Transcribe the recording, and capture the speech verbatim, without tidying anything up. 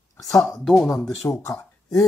さあ、どうなんでしょうか。え